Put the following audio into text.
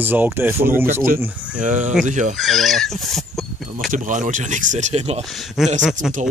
Saugt, ey, von oben bis unten. Ja, sicher, aber macht dem Reinhold ja nichts, der hat ja immer Ersatz unter.